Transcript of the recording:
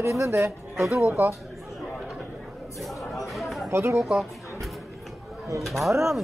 있는데 더 들고 올까? 더 들고 올까? 말을 하면.